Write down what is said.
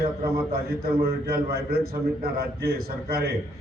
યાત્રામાં તાજેતરમાં યોજાયેલ વાઇબ્રન્ટ સમિટના રાજ્ય સરકારે.